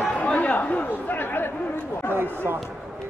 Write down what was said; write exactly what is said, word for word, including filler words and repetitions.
Play soccer.